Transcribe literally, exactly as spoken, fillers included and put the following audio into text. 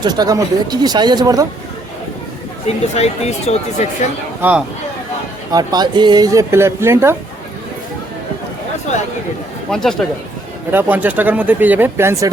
পঞ্চাশ টাকার মধ্যে। কী কী সাইজ আছে বলতো? তিনটে সাইজ, তিরিশ, চৌত্রিশ, এক্সেল। হ্যাঁ, আর পা- এই এই যে প্লেনটা? সব একই রেট। পঞ্চাশ টাকা। এটা পঞ্চাশ টাকার মধ্যে পেয়ে যাবে প্যান্ট সেট।